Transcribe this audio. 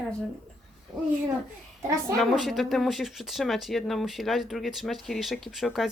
Nie no, teraz ja No musi, to ty musisz przytrzymać. Jedno musi lać, drugie trzymać kieliszek i przy okazji.